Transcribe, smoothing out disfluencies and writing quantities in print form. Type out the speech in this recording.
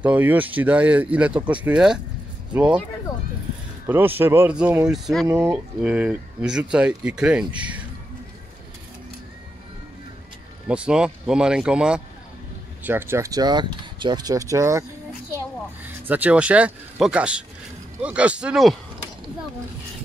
To już ci daję, ile to kosztuje? Zło? 1 złoty. Proszę bardzo, mój synu, wyrzucaj i kręć. Mocno, dwoma rękoma. Ciach, ciach, ciach, ciach, ciach, ciach. Zacięło. Zacięło się? Pokaż. Pokaż, synu. Zobacz.